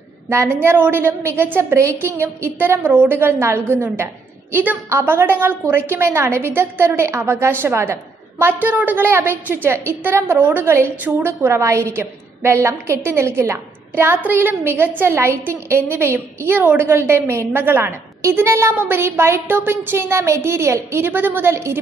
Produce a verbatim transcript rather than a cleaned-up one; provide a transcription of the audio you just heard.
നനഞ്ഞ റോഡിലും മികച്ച ബ്രേക്കിംഗും ഇത്തരം റോഡുകൾ നൽകുന്നുണ്ട്. ഇതും അപകടങ്ങൾ കുറയ്ക്കുമെന്നാണ് വിദഗ്ധരുടെ അവകാശവാദം. മറ്റു റോഡുകളെ അപേക്ഷിച്ച് ഇത്തരം റോഡുകളിൽ ചൂട് കുറവായിരിക്കും, വെള്ളം കെട്ടിനിൽക്കില്ല. രാത്രിയിലും മികച്ച ലൈറ്റിംഗ് എന്നിവയും ഈ റോഡുകളുടെ മേന്മകളാണ്. ഇതിനെല്ലാം ഉപരി വൈറ്റ് ടോപ്പിംഗ് ചെയ്യുന്ന മെറ്റീരിയൽ ഇരുപത് മുതൽ.